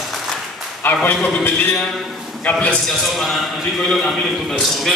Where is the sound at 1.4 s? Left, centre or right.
Left.